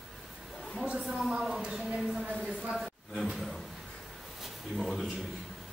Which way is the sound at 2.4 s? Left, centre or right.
Right.